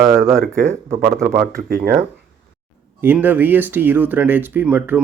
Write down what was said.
தான் இருக்குது. இப்போ படத்தில் பார்த்துருக்கீங்க. இந்த VST 22 HP மற்றும்